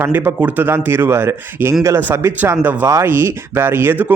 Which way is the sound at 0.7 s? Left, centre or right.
Right.